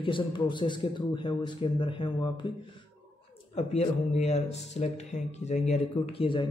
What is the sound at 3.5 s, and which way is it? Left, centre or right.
Speech, left.